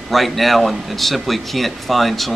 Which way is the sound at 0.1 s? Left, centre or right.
Centre.